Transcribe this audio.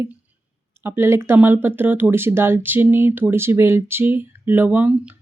आपल्याला एक तमालपत्र, थोडीशी दालचिनी, थोडीशी वेलची, लवंग.